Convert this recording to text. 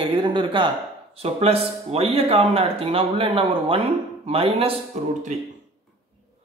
இது ரெண்டும் இருக்கா? ஸோ ப்ளஸ் ஒய்யை காமனாக எடுத்தீங்கன்னா உள்ள என்ன ஒரு 1 மைனஸ் √3.